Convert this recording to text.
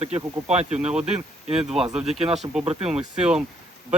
Таких окупантів не один і не два. Завдяки нашим побратимам і силам.